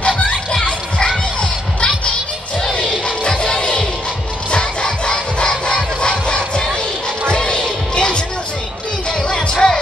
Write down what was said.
Come on, guys, try it! My name is Tootie. Tootie. Tootie. Introducing DJ Lance Hurd.